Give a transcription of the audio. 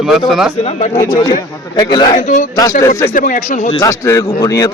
বলতে পারতেছি না, বাট হচ্ছে যে আমরা কিন্তু চেষ্টা করতেছি এবং অ্যাকশন হচ্ছে। রাষ্ট্রের গোপনীয়তা।